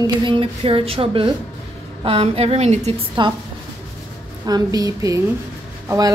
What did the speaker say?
Giving me pure trouble. Every minute it stopped and beeping. A while.